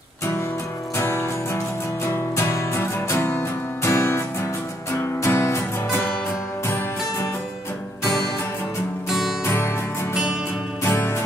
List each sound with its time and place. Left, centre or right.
0.9 s music: left
3.2 s music: centre
3.8 s music: left
5.2 s music: left
9.4 s music: left
10.8 s music: left